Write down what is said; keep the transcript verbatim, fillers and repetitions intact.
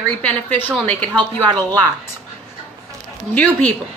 Very beneficial and they can help you out a lot. New people.